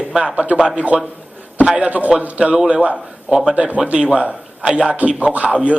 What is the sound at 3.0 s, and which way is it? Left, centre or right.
Speech, centre.